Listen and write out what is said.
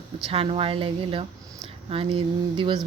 छान वाळलं गेलं आणि दिवस.